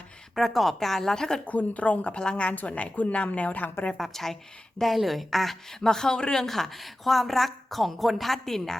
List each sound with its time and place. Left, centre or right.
0.3 s speech: centre
1.5 s a woman's voice: left
2.6 s a woman's voice: left
3.9 s speech: centre
5.8 s speech: centre
6.4 s speech: centre